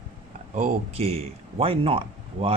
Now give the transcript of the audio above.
Okay, why not?